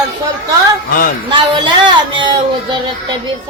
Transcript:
চলতো না বলে আমি হুজুরের।